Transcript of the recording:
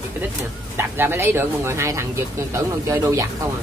Cái đít nè, đập ra mới lấy được mọi người, hai thằng giật tưởng đâu chơi đô giặt không à.